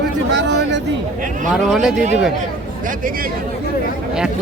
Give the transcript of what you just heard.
12 হলে দিয়ে দিবেন। 1।